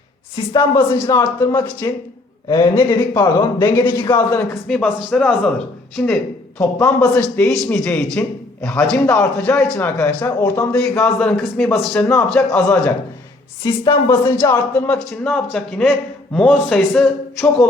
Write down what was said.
Sistem basıncını arttırmak için ne dedik pardon? Dengedeki gazların kısmi basınçları azalır. Şimdi toplam basınç değişmeyeceği için hacim de artacağı için arkadaşlar ortamdaki gazların kısmi basınçları ne yapacak? Azalacak. Sistem basıncı arttırmak için ne yapacak yine? Mol sayısı çok olan